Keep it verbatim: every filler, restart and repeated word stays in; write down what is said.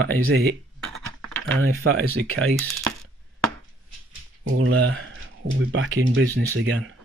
That is it. And if that is the case, we'll, uh, we'll be back in business again.